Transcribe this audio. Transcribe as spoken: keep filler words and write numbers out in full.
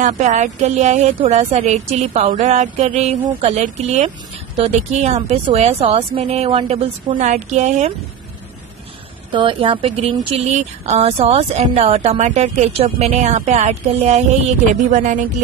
यहाँ पे ऐड कर लिया है। थोड़ा सा red chilli powder add कर रही हूँ कलर के लिए। तो देखिए यहाँ पे सोया सॉस मैंने one table spoon add किया है। तो यहाँ पे green chilli sauce and टमाटर केचप मैंने यहाँ पे ऐड कर लिया है ये ग्रेवी बनाने के लिए।